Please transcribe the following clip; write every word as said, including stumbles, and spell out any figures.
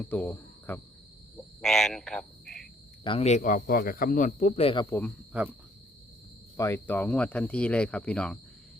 ตัวครับ แมนครับ หลังเลขออกพอกับคำนวณปุ๊บเลยครับผมครับ ปล่อยต่องวดทันทีเลยครับพี่น้อง